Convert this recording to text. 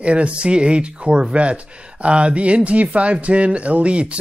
And a C8 Corvette. The NT510 Elite.